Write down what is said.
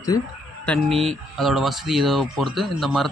தண்ணி அதோடய வசதி இதை பொறுத்து இந்த மரத்தை.